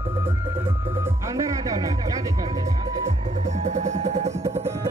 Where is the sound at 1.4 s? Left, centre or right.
Centre.